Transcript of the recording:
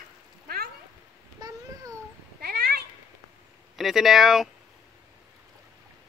Bóng. Bấm hồ. Lại đây. Như thế nào?